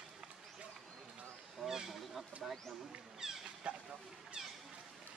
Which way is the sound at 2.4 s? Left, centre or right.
Centre.